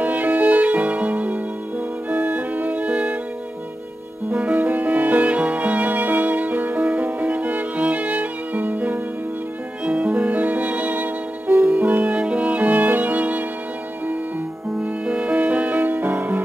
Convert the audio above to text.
(no speech)